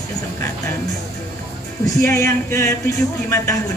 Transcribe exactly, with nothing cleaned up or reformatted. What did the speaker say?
Kesempatan usia yang ke tujuh puluh lima tahun.